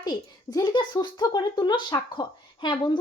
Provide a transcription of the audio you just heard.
ঝিলিকে সুস্থ করে তুলল সাক্ষ্য। হ্যাঁ বন্ধু।